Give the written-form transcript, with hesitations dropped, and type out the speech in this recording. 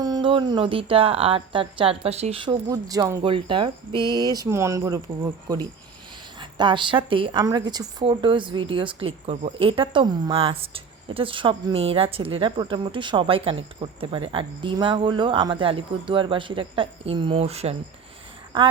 সুন্দর নদীটা আর তার চারপাশে সবুজ জঙ্গলটা বেশ মন ভরে উপভোগ করি। তার সাথে আমরা কিছু photos, videos click করব। এটা তো মাস্ট, এটা সব মেয়েরা ছেলেরা মোটামুটি সবাই কানেক্ট করতে পারে। আর ডিমা হলো আমাদের আলিপুরদুয়ারবাসীর একটা ইমোশন। আর।